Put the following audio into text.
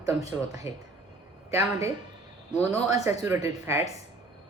उत्तम स्रोत आहेत. त्यामध्ये mono unsaturated fats.